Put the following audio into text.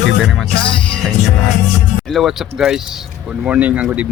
You very much sa inyo lahat. Hello, what's up guys? Good morning and good evening.